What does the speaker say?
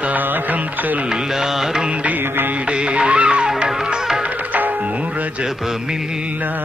ദാഹം ചൊല്ലാറുണ്ടിവിടെ. മുറജപമില്ല.